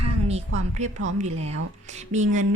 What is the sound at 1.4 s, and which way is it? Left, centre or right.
Speech, right.